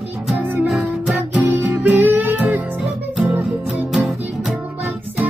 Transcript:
Pag-ibig. Salapit, salapit sa dibdib, bubagsak.